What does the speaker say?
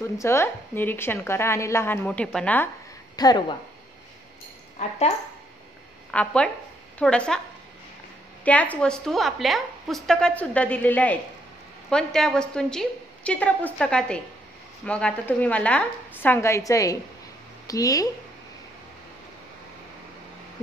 वस्तूंचं निरीक्षण करा आणि लहान मोठेपणा ठरवा. आता आपण थोडासा त्याच वस्तू आपल्या पुस्तकात सुद्धा दिलेल्या आहेत, पण त्या वस्तूंची चित्र पुस्तकात आहे. मग आता तुम्ही मला सांगायचं आहे की.